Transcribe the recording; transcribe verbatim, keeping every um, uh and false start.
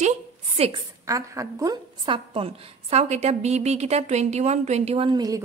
six আঠ সাত গুণ ছাপন্ন চাওক এতিয়া B বিকেইটা twenty one twenty one মিলি।